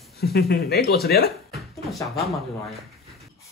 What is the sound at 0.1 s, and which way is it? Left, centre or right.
Speech, left.